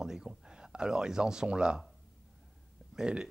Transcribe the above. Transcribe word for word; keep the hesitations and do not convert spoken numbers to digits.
Rendez compte? Alors, ils en sont là. Mais